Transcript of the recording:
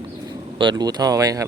เปิดรูท่อไว้ครับ